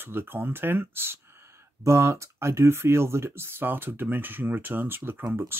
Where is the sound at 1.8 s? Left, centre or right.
Right.